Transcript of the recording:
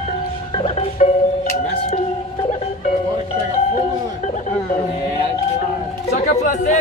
Começa? Agora que pega fogo, né? É, agora. Só que a plateia.